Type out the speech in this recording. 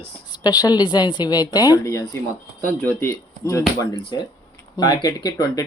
Special designs ఇవి అయితే. Special designs మొత్తం జ్యోతి జ్యోతి బండిల్స్. ప్యాకెట్ కి 20.